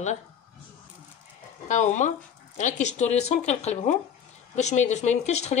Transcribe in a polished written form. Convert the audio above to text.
ها هما غير كيشدوا ريوسهم كنقلبهم باش ما يديروش، ما يمكنش تخلي.